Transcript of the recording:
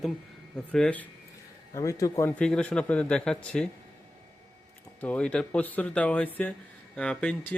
একদম ফ্রেশ। আমি একটু কনফিগারেশন আপনাদের দেখাচ্ছি। তো এটার প্রসেসর দেওয়া হয়েছে।